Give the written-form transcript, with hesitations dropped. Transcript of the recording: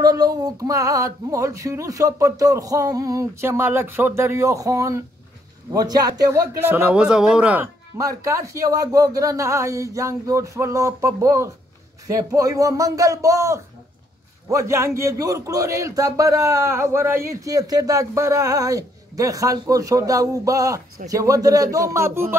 کړلو حکومت مول شروع شو په تورخم چې ملک شو دریو خون و چاته وکړله شناوزه واوره. مرکز یوه ګوګرنه جنگ جوړ شولو په بوغ سپوی و منګل بوغ و جنگ یې جوړ کړو ریل ته بره ورایس یې سید اکبرای د خلکو شو دا اوبه چې ودرېدو محبوبه.